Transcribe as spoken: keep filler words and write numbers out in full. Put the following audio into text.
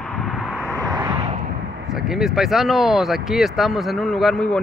Pues aquí, mis paisanos, aquí estamos en un lugar muy bonito.